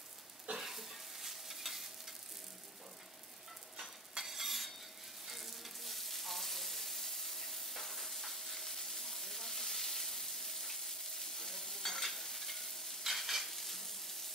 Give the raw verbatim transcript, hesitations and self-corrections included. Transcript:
K, gonna go barbecue. Mm. Mm- mm mm. All frozen. Aw, there's lots of I don't know where.